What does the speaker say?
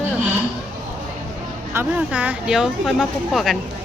เอาพี่น้องคะเดี๋ยวค่อยมาพบปะกัน